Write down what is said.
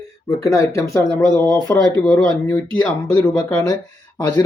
വെക്കുന്ന ഐറ്റംസാണ്. നമ്മളത് ഓഫറായിട്ട് വെറും 550 രൂപക്കാണ്.